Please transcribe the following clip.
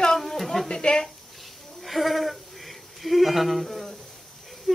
持ってて。